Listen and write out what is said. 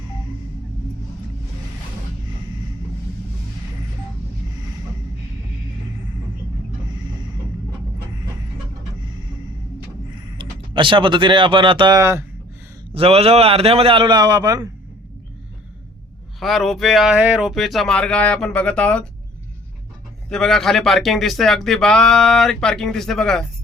अशा पद्धतीने आपण आता जवळजवळ अर्ध्यामध्ये आलेलो आहोत आपण. हा रोपवे आहे, रोपवेचा मार्ग आहे, आपण बघत आहोत. ते बघा, खाली पार्किंग दिसते, अगदी बारीक पार्किंग दिसते बघा.